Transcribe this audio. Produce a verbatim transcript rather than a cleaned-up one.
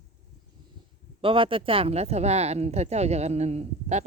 บ่ว่าแต่จ้างแล้วถ้าว่าอันถ้าเจ้าอยากอันนั้นตัด